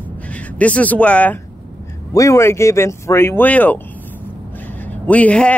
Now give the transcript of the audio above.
This is why we were given free will. We have.